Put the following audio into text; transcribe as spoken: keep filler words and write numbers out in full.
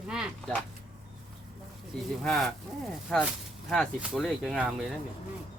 ห้า จ้ะ สี่สิบห้าถ้าห้าสิบตัวเลขจะงามเลยนะเนี่ย ไม่